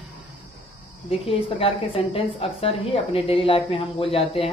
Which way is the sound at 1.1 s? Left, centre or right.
Left.